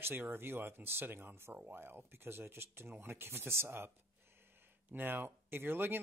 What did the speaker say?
Actually, a review I've been sitting on for a while because I just didn't want to give this up. Now, if you're looking at